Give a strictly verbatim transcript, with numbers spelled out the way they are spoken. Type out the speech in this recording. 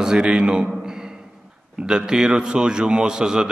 حاضرینو، د تیرو څو جمعو څخه.